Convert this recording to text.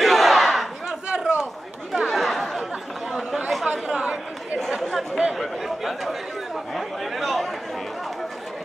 ¡Viva el cerro! ¡Viva!